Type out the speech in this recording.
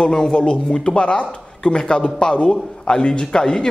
É um valor muito barato, que o mercado parou ali de cair e